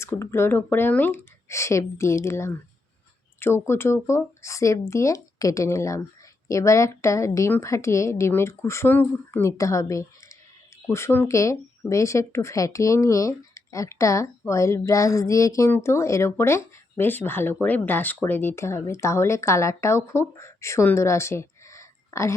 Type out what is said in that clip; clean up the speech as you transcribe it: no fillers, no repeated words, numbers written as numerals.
বিস্কুটগুলোর ওপরে আমি শেপ দিয়ে দিলাম, চৌকো চৌকো শেপ দিয়ে কেটে নিলাম। এবার একটা ডিম ফাটিয়ে ডিমের কুসুম নিতে হবে। কুসুমকে বেশ একটু ফ্যাটিয়ে নিয়ে একটা অয়েল ব্রাশ দিয়ে কিন্তু এর ওপরে বেশ ভালো করে ব্রাশ করে দিতে হবে, তাহলে কালারটাও খুব সুন্দর আসে। আর।